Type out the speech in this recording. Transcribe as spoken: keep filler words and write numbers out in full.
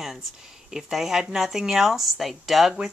If they had nothing else, they dug with.